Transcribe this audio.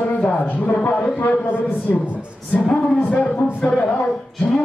Número 4895. Segundo o Ministério Público Federal de